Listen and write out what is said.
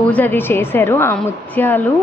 పూజ అది చేశారు. ఆ ముత్యాలు.